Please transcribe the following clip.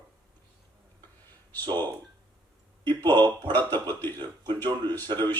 So இப்போ படத்தை பற்றி கொஞ்சோண்டு சில விஷயம்.